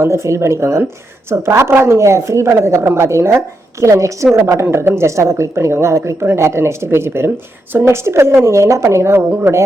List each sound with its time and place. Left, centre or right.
0.0 s a woman's voice: right
4.7 s a woman's voice: right